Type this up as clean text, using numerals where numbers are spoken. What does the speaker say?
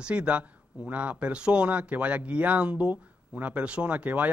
Necesita una persona que vaya guiando, una persona que vaya.